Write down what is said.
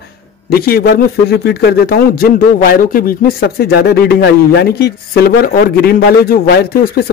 देखिए एक बार मैं फिर रिपीट कर देता हूँ, जिन दो वायरों के बीच में सबसे ज्यादा रीडिंग आई है, यानी कि सिल्वर और ग्रीन वाले जो वायर थे उस पर।